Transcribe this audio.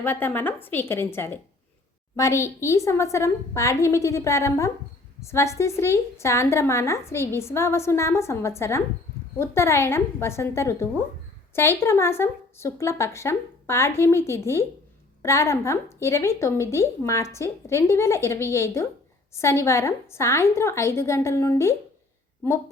తర్వాత మనం స్వీకరించాలి. మరి ఈ సంవత్సరం పాడ్యమి తిథి ప్రారంభం స్వస్తి శ్రీ చాంద్రమాన శ్రీ విశ్వావసునామ సంవత్సరం, ఉత్తరాయణం వసంత ఋతువు, చైత్రమాసం శుక్లపక్షం, పాడ్యమి తిథి ప్రారంభం 29 మార్చి 2025 శనివారం సాయంత్రం 5 గంటల నుండి.